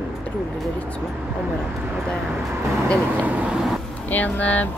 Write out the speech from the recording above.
Roligere rytme om morgenen, og det liker jeg. En